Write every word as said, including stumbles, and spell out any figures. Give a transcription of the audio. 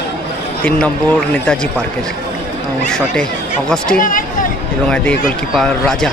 তিন নম্বর নেতাজি পার্কের। শটে অগাস্টিন এবং এদিকে গোলকিপার রাজা।